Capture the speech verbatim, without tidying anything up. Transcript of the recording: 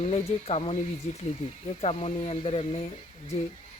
એમને જે કામોની વિઝિટ લીધી, એ કામોની અંદર એમને જે